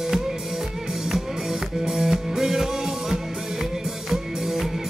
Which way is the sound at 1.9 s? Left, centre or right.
Centre.